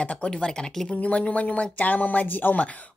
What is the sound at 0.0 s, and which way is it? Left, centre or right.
Speech, left.